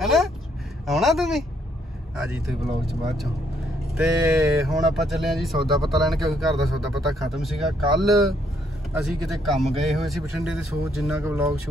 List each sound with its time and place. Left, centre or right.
0.0 s speech: centre
2.6 s speech: right
3.9 s speech: centre
9.0 s speech: centre